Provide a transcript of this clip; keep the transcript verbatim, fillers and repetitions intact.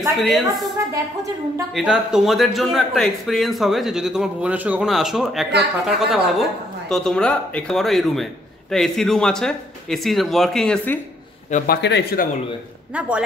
Experience. তোমরা দেখো যে রুমটা, এটা তোমাদের জন্য একটা এক্সপেরিয়েন্স হবে যে যদি তোমরা ভুবনেশ্বর কখনো আসো, এক রাত থাকার কথা ভাবো, তো তোমরা একেবারে এই রুমে, এটা এসি রুম আছে, AC working AC. এবার বাকিটা ইপসিতা বলবে। না বলা।